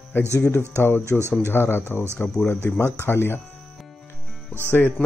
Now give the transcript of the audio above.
Executive था जो समझा रहा था उसका पूरा दिमाग खा लिया। उससे इतना।